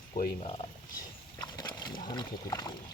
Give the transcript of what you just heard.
কই মাছ, ধান খেতে।